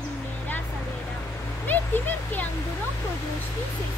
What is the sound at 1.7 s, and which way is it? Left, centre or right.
Speech, left.